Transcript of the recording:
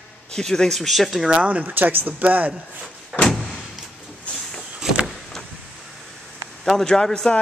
Keeps your things from shifting around and protects the bed. Down the driver's side,